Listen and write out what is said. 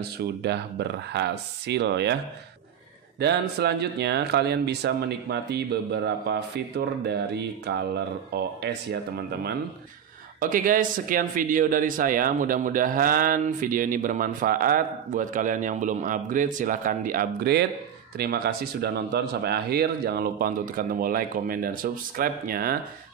Sudah berhasil ya. Dan selanjutnya kalian bisa menikmati beberapa fitur dari ColorOS ya teman-teman. Oke guys, sekian video dari saya. Mudah-mudahan video ini bermanfaat. Buat kalian yang belum upgrade, silahkan di-upgrade. Terima kasih sudah nonton sampai akhir. Jangan lupa untuk tekan tombol like, komen, dan subscribe-nya.